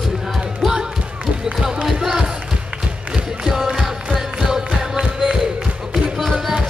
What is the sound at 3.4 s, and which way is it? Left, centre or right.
Music, centre.